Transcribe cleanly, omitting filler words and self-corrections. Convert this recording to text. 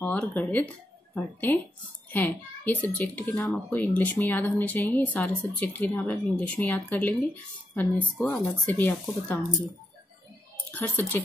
और गणित पढ़ते हैं। ये सब्जेक्ट के नाम आपको इंग्लिश में याद होने चाहिए। ये सारे सब्जेक्ट के नाम आप इंग्लिश में याद कर लेंगे और मैं इसको अलग से भी आपको बताऊंगी। हर सब्जेक्ट।